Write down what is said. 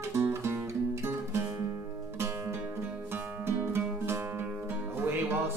We was